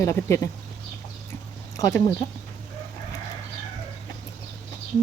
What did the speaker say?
ละเผ็ดๆ เนี่ย ขอจักมื้อเถอะ